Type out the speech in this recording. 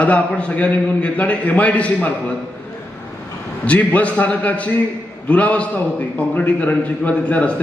आता आपण सगळ्यांनी मिळून घेतला आणि MIDC मार्फत जी बस स्थानकाची दुरावस्था होती, कॉन्क्रिटीकरणची किंवा तिथल्या रस्त्या.